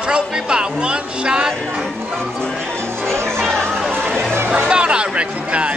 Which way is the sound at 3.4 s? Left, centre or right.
Centre.